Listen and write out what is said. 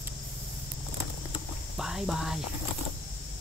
Bye bye.